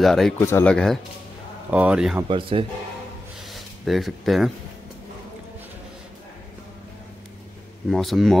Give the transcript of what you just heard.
नज़ारा ही कुछ अलग है। और यहाँ पर से देख सकते हैं मौसम।